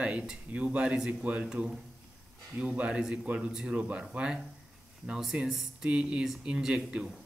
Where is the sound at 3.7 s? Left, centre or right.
Right.